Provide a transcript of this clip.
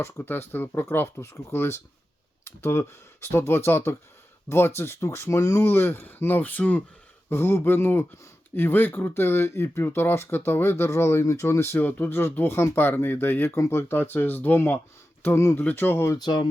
Тестили прокрафтовську колись, то 120 20 штук шмальнули на всю глибину і викрутили, і півторашка та видержала, і нічого не сіло. Тут же ж двохамперний йде, є комплектація з двома. То ну для чого ця